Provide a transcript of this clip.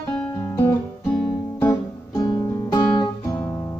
(no speech)